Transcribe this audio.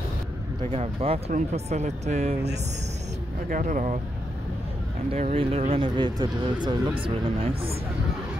They got bathroom facilities. I got it all. And they really renovated it, so it looks really nice.